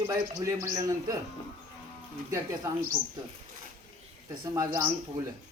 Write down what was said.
बाई फुले म्हणल्यानंतर विद्यार्थ्याचं अंग फुगतं, तसं माझं अंग फुगलं.